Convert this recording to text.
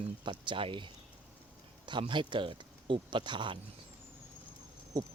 ปัจจัย ทำให้เกิดอุปทาน